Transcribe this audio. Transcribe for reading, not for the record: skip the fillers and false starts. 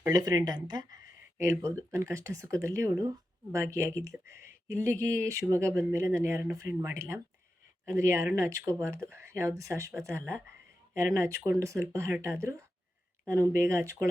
ಒಳ್ಳೆ ಫ್ರೆಂಡ್ ಅಂತ ಹೇಳ್ಬೋದು. ನನ್ನ ಕಷ್ಟ ಸುಖದಲ್ಲಿ ಅವಳು ಭಾಗಿಯಾಗಿದ್ಲು. ಇಲ್ಲಿಗೆ ಶಿವಮೊಗ್ಗ ಬಂದಮೇಲೆ ನಾನು ಯಾರನ್ನೂ ಫ್ರೆಂಡ್ ಮಾಡಿಲ್ಲ. ಅಂದರೆ ಯಾರನ್ನೂ ಹಚ್ಕೋಬಾರ್ದು, ಯಾವುದು ಶಾಶ್ವತ ಅಲ್ಲ. ಯಾರನ್ನು ಹಚ್ಕೊಂಡು ಸ್ವಲ್ಪ ಹರ್ಟಾದರೂ ನಾನು ಬೇಗ.